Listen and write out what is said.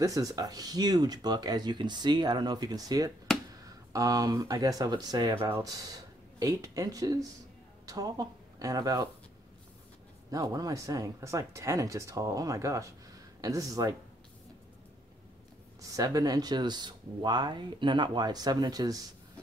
This is a huge book, as you can see. I don't know if you can see it. I guess I would say about 8 inches tall and about, no, what am I saying? That's like 10 inches tall. Oh my gosh. And this is like 7 inches wide. No, not wide. 7 inches.